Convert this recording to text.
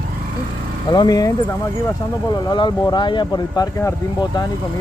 Hola mi gente, estamos aquí pasando por los lados de la Alboraya, por el Parque Jardín Botánico.